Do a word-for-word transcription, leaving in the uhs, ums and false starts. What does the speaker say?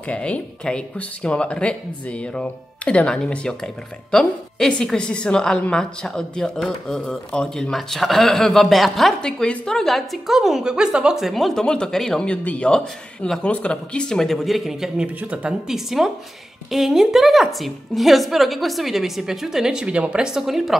Ok, ok, questo si chiamava Re Zero. Ed è un anime, sì, ok, perfetto. E sì, questi sono al matcha, oddio, uh, uh, uh, odio il matcha. Vabbè, a parte questo, ragazzi, comunque questa box è molto molto carina, oh mio Dio. La conosco da pochissimo e devo dire che mi, mi è piaciuta tantissimo. E niente, ragazzi, io spero che questo video vi sia piaciuto e noi ci vediamo presto con il prossimo.